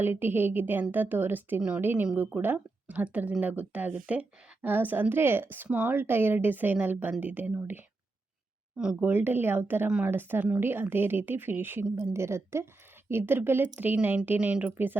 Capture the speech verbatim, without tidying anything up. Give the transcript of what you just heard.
Quality ಹೇಗಿದೆ ಅಂತ ತೋರಿಸ್ತೀನಿ ನೋಡಿ, ನಿಮಗೂ ಕೂಡ ಹತ್ತಿರದಿಂದ ಗೊತ್ತಾಗುತ್ತೆ. ಅಂದರೆ ಸ್ಮಾಲ್ ಟೈರ್ ಡಿಸೈನಲ್ಲಿ ಬಂದಿದೆ ನೋಡಿ. ಗೋಲ್ಡಲ್ಲಿ ಯಾವ ಥರ ಮಾಡಿಸ್ತಾರೆ ನೋಡಿ, ಅದೇ ರೀತಿ ಫಿನಿಶಿಂಗ್ ಬಂದಿರುತ್ತೆ. ಇದ್ರ ಬೆಲೆ three ninety nine rupees.